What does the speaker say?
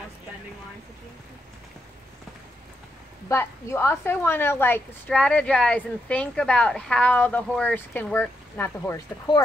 Bending line situation. But you also want to like strategize and think about how the horse can work, not the horse, the course.